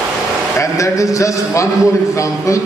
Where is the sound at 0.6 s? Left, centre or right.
Left.